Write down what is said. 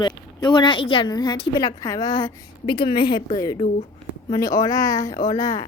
เลยทุกคนนะอีกอย่างหนึ่งนะฮะที่เป็นหลักฐานว่าบิ๊กแมนไฮเปิดดูมันในออร่าออร่า